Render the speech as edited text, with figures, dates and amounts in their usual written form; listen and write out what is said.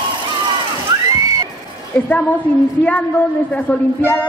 Estamos iniciando nuestras Olimpiadas.